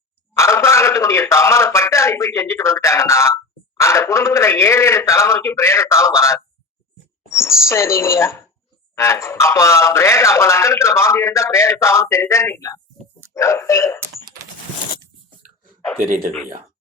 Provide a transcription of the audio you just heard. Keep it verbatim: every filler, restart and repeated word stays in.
அரசாங்கத்தினுடைய சம்மதப்பட்டு அதை போய் செஞ்சுட்டு வந்துட்டாங்கன்னா அந்த குடும்பத்துல ஏழு ஏழு தலைமுறைக்கு பிரேத சாபம் வராது. சரிங்கய்யா. அப்ப பிரேத அப்ப லக்கணத்துல மாந்தி இருந்தா பிரேத சாபம் தெரியுதா இல்லைங்களா? தெரியுதுங்க ஐயா.